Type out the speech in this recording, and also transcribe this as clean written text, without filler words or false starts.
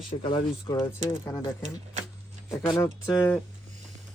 সে colour use করা হয়েছে। এখানে দেখেন, এখানে হচ্ছে।